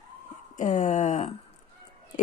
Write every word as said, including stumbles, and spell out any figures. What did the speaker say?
Uh,